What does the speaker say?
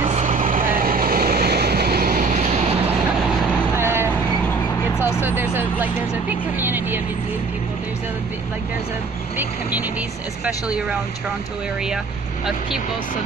It's also there's a big community of Indian people. There's a big communities, especially around Toronto area, of people. So.